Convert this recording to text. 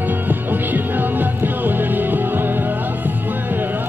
I'm kidding, I'm not going anywhere, I swear.